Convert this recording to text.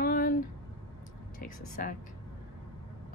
On. Takes a sec.